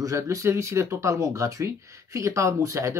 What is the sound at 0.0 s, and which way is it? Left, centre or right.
Speech, right.